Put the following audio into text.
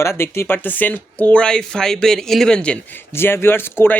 দেখতেই পারতেছেন core i5-এর 11 gen. জি হ্যাঁ ভিউয়ার্স, কোর।